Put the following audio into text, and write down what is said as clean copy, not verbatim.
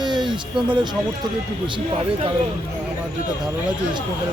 ইস্টবেঙ্গলের সমর্থক একটু বেশি পাবে, কারণ আমার যেটা ধারণা যে ইস্টবেঙ্গলের।